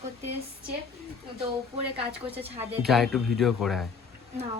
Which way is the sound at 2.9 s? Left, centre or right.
Centre.